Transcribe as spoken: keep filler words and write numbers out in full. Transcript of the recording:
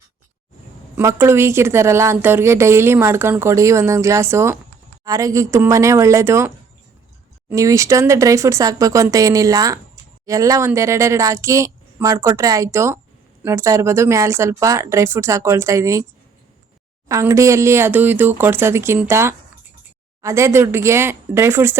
ಮಕ್ಕಳು ವೀಕ್ ಇರ್ತಾರಲ್ಲ, ಅಂಥವ್ರಿಗೆ ಡೈಲಿ ಮಾಡ್ಕೊಂಡು ಕೊಡಿ ಒಂದೊಂದು ಗ್ಲಾಸು, ಆರೋಗ್ಯಕ್ಕೆ ತುಂಬಾ ಒಳ್ಳೆಯದು. ನೀವು ಇಷ್ಟೊಂದು ಡ್ರೈ ಫ್ರೂಟ್ಸ್ ಹಾಕಬೇಕು ಅಂತ ಏನಿಲ್ಲ, ಎಲ್ಲ ಒಂದೆರಡೆರಡು ಹಾಕಿ ಮಾಡಿಕೊಟ್ರೆ ಆಯಿತು. ನೋಡ್ತಾ ಇರ್ಬೋದು, ಮ್ಯಾಲೆ ಸ್ವಲ್ಪ ಡ್ರೈ ಫ್ರೂಟ್ಸ್ ಹಾಕ್ಕೊಳ್ತಾ ಇದ್ದೀನಿ. ಅಂಗಡಿಯಲ್ಲಿ ಅದು ಇದು ಕೊಡ್ಸೋದಕ್ಕಿಂತ ಅದೇ ದುಡ್ಡಿಗೆ ಡ್ರೈ ಫ್ರೂಟ್ಸ್.